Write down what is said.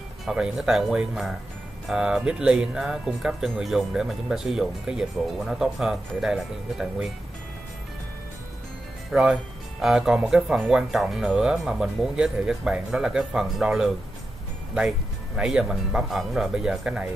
Hoặc là những cái tài nguyên mà Bitly nó cung cấp cho người dùng để mà chúng ta sử dụng cái dịch vụ của nó tốt hơn. Thì đây là những cái tài nguyên. Rồi, còn một cái phần quan trọng nữa mà mình muốn giới thiệu cho các bạn, đó là cái phần đo lường. Đây, nãy giờ mình bấm ẩn rồi, bây giờ cái này.